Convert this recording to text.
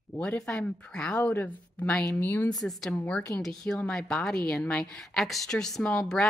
What if I'm proud of my immune system working to heal my body and my extra small breast?